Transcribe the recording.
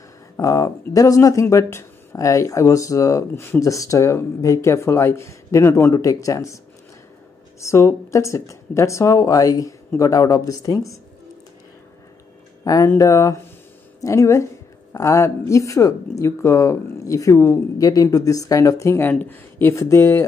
There was nothing, but I was just very careful. I did not want to take chance. So that's it. That's how I got out of these things. And anyway, if you get into this kind of thing, and if they